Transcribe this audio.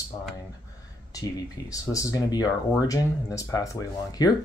Spine TVP. So this is going to be our origin in this pathway along here.